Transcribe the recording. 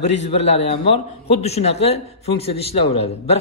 101lari ham bor. Xuddi shunaqa funksiyada ishlayveradi. Bir.